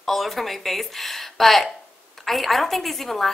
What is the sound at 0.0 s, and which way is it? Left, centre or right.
A woman's voice, centre.